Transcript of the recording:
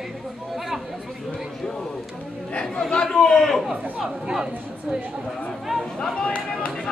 Dozadu!